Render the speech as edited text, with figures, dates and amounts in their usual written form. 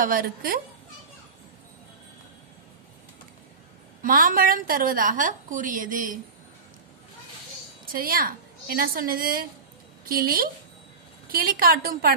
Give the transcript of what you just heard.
அவருக்கு மாம்பழம் தருவதாக கூறியது. சரியா? என்ன சொன்னது? கிளி கிளி காட்டும்.